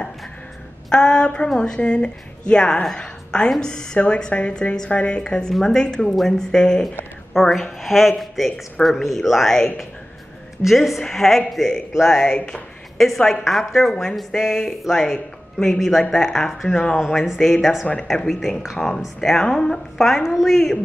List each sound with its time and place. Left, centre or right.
0.8 s speech: centre
5.5 s speech: centre
12.0 s speech: centre
15.1 s speech: centre